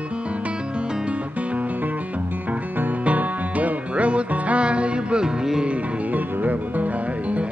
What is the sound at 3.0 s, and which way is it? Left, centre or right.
Music, right.